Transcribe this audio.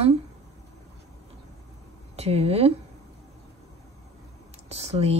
1, 2, 3.